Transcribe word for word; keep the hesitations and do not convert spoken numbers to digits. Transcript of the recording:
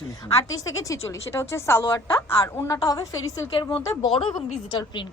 আটত্রিশ থেকে ছেচল্লিশ। এটা হচ্ছে সালোয়ারটা, আর ওড়নাটা হবে ফেরি সিল্কের মধ্যে বড় এবং ডিজিটাল প্রিন্ট।